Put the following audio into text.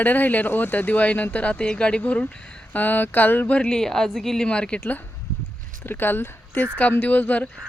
गाड्या राहिल्या होत्या दिवाळीनंतर. आता एक गाडी भरून काल भरली, आज गेली मार्केटला. तर काल तेच काम दिवसभर.